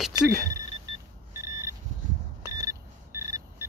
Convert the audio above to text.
きつい。